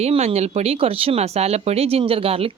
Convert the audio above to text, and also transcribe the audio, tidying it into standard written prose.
മഞ്ഞൾപ്പൊടി, കുറച്ച് മസാലപ്പൊടി, ജിഞ്ചർ ഗാർലിക്.